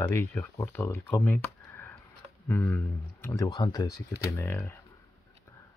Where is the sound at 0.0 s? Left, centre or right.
Left.